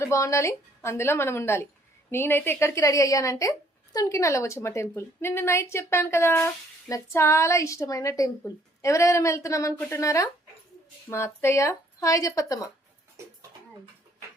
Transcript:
బాగుండాలి, అందులో మనం ఉండాలి. నేనైతే ఎక్కడికి రెడీ అయ్యానంటే తునికి నల్లపోచమ్మ టెంపుల్. నిన్న నైట్ చెప్పాను కదా, నాకు చాలా ఇష్టమైన టెంపుల్. ఎవరెవరు వెళ్తున్నాం అనుకుంటున్నారా? మా అత్తయ్య, హాయ్ చెప్పత్తమ్మ.